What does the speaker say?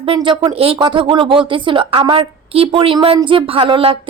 Husband যখন এই কথাগুলো বলতেছিল আমার কি পরিমাণ যে ভালো লাগতে।